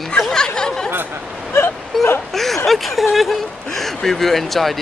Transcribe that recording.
Okay, we will enjoy.